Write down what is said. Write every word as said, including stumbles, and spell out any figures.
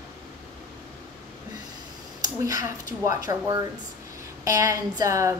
We have to watch our words. And, um,